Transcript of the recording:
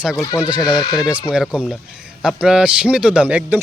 ছাগল 50-60 হাজার করে বেচবো এরকম না, আপনারা সীমিত দাম, একদম।